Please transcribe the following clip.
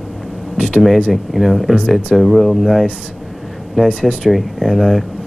Just amazing, you know. It's a real nice, nice history, and I.